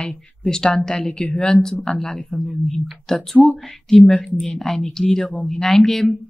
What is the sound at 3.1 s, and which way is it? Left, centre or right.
A woman's voice, centre.